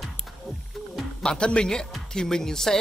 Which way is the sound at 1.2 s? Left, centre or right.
Left.